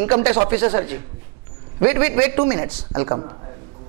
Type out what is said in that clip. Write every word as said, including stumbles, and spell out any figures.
Income tax officer, sir ji. Wait, wait, wait, two minutes. I'll come.